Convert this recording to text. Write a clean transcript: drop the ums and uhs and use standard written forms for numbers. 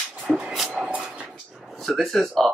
So this is a